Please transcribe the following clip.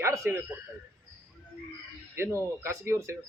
ಯಾರು ಸೇವೆ ಕೊಡ್ತಾ ಇದ್ದಾರೆ? ಏನು ಖಾಸಗಿಯವರು ಸೇವೆ?